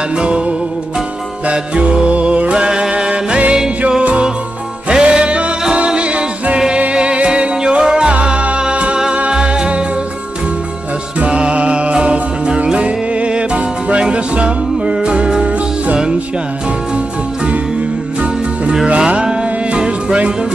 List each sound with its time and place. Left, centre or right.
0.1 s music: right
3.1 s music: right
11.1 s music: right
17.5 s music: right